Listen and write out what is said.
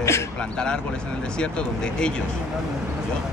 Plantar árboles en el desierto donde ellos, yo.